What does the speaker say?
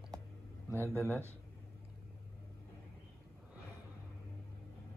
Neredeler?